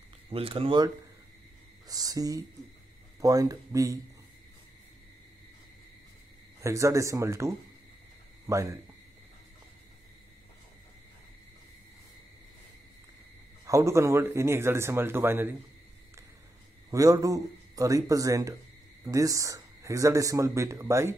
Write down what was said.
We'll convert C point B hexadecimal to binary. How to convert any hexadecimal to binary? We have to represent this hexadecimal bit by